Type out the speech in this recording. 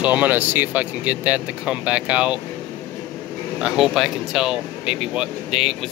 So I'm gonna see if I can get that to come back out. I hope I can tell maybe what day it was.